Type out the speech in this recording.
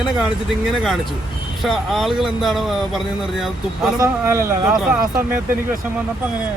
ഇങ്ങനെ കാണിച്ചിട്ട് ഇങ്ങനെ കാണിച്ചു. പക്ഷെ ആളുകൾ എന്താണ് പറഞ്ഞതെന്ന് പറഞ്ഞാൽ തുപ്പലം. ആ സമയത്ത് എനിക്ക് വിഷമം വന്നപ്പോ അങ്ങനെ.